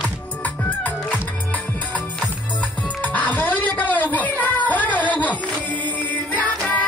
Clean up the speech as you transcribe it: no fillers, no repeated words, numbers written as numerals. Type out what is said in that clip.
Ah, mũhũrithie kamwe ũguo. Hũra kamwe ũguo.